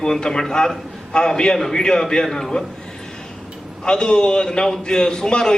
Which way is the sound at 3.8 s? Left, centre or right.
Left.